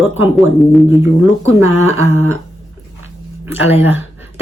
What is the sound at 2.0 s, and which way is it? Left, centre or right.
Speech, left.